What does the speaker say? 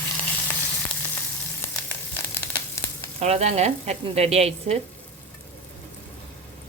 அவ்வளோதாங்க, சட்னி ரெடி ஆயிடுச்சு.